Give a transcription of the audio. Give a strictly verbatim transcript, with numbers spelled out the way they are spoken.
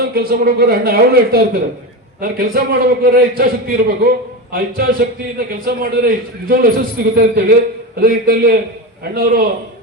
ಕೆಲಸ ಮಾಡ್ಬೇಕಾದ್ರೆ ಅಣ್ಣ ಯಾವಾಗಲೂ ಹೇಳ್ತಾ ಇರ್ತಾರೆ, ನಾನು ಕೆಲಸ ಮಾಡ್ಬೇಕಾದ್ರೆ ಇಚ್ಛಾಶಕ್ತಿ ಇರಬೇಕು, ಆ ಇಚ್ಛಾಶಕ್ತಿಯಿಂದ ಕೆಲಸ ಮಾಡಿದ್ರೆ ನಿಜವಾಗ್ಲೂ ಯಶಸ್ಸು ಸಿಗುತ್ತೆ ಅಂತೇಳಿ. ಅದೇ ನಿಟ್ಟಿನಲ್ಲಿ ಅಣ್ಣವರು.